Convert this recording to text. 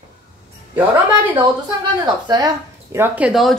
여러 마리 넣어도 상관은 없어요. 이렇게 넣어.